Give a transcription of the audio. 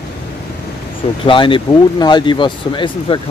So kleine Buden halt, die was zum Essen verkaufen.